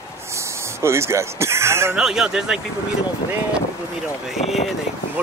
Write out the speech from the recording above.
Who are these guys? I don't know. Yo, there's like people meeting over there, people meeting over here. They.